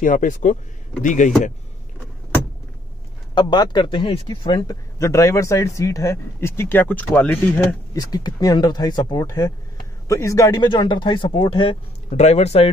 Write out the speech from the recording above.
यहाँ पे इसको दी गई है। अब बात करते हैं इसकी फ्रंट जो driver side seat है, इसकी क्या कुछ क्वालिटी है, इसकी कितनी under Thai support है। तो इस गाड़ी में जो under Thai support है ड्राइवर साइड।